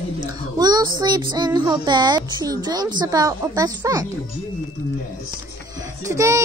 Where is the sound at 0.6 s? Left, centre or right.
Centre.